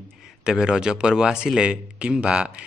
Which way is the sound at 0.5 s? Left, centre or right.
Centre.